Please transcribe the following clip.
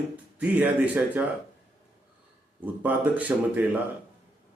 ती ह्या देशाच्या उत्पादक क्षमतेला.